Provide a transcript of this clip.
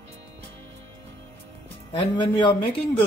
And when we are making the